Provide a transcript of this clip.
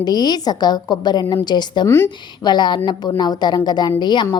చక్కగా కొబ్బరి అన్నం చేస్తాం. ఇవాళ అన్నపూర్ణ అవతారం కదండి. అమ్మ.